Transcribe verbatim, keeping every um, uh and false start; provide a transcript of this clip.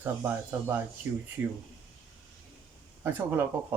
สบายสบายชิวๆทางช่องของเราก็ขอ